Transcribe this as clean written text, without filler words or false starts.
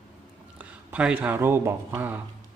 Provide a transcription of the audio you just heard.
ไพ่ทาโร่บอกว่า